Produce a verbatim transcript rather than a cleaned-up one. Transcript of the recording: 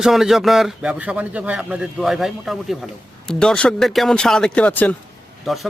বাণিজ্য আপনার? ব্যবসা বাণিজ্য ভাই আপনাদের দোয়ায় ভাই মোটামুটি ভালো। দর্শকদের কেমন সাড়া দেখতে পাচ্ছেন? দর্শক।